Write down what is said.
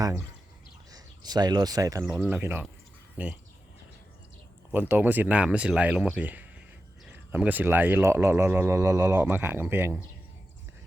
าง ใส่รถใส่ถนนนะพี่น้อง นี่ ฝนตกมันสิน้ำมันสิไหลลงมาพี่ แล้วมันก็สิไหลเลาะเลาะเลาะเลาะเลาะเลาะเลาะมาข้างกำแพง